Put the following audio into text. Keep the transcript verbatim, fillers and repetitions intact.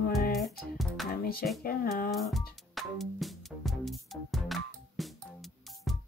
Let me check out.